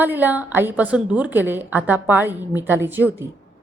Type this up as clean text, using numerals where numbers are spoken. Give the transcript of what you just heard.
मितालीला आईपासून दूर केले. आता पाळी मितालीची होती.